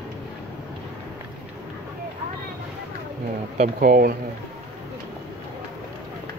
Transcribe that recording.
Tôm khô nữa.